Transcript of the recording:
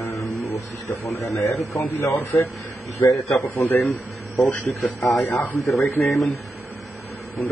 wo sich davon ernähren kann, die Larve. Ich werde jetzt aber von dem Holzstück das Ei auch wieder wegnehmen und